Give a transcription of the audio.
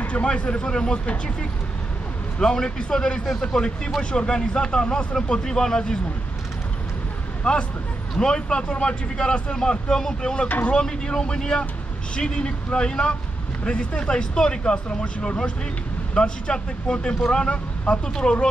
Mai se referă în mod specific la un episod de rezistență colectivă și organizată a noastră împotriva nazismului. Astăzi, noi, Platforma Civică Arasel, marcăm împreună cu romii din România și din Ucraina rezistența istorică a strămoșilor noștri, dar și cea contemporană a tuturor romilor.